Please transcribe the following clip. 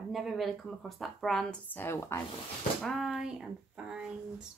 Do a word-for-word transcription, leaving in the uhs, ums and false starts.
I've never really come across that brand, so I will try and find.